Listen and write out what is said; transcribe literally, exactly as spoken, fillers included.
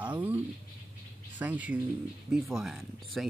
Thank you beforehand. Thank.